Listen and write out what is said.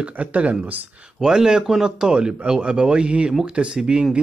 التجنس، وألا يكون الطالب أو أبويه مكتسبين.